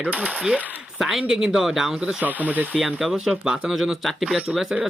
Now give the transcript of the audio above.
I don't know কে সাইমকে কিন্তু down করতে সক্ষম হয়েছে। সিয়ামকে অবশ্য বাঁচানোর জন্য চারটি প্লেয়ার চলে আসছে।